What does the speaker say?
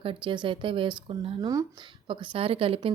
Cut చేసి అయితే వేసుకున్నాను. ఒకసారి కలిపిన.